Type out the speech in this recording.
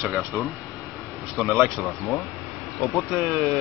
Εργαστούν στον ελάχιστο βαθμό. Οπότε.